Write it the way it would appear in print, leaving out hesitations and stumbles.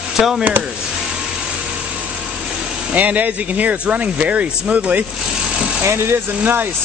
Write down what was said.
Tow mirrors. And as you can hear, it's running very smoothly. And it is a nice